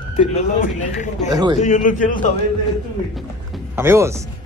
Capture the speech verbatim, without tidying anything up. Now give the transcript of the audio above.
Eh, güey. Yo no quiero saber de esto, güey. Amigos.